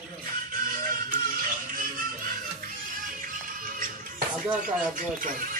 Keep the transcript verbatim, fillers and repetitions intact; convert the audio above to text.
اگا کر، اگا کر۔